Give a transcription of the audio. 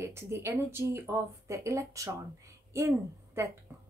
The energy of the electron in that